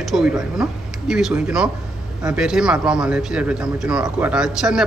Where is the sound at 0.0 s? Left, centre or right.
Centre.